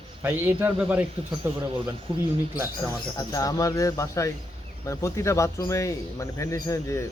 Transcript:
ভাই, এটার ব্যাপারে একটু ছোট্ট করে বলবেন, খুবই ইউনিক লাগছে আমার কাছে। আচ্ছা, আমাদের বাসায় মানে প্রতিটা বাথরুমেই মানে ভেন্টিলেশনের যে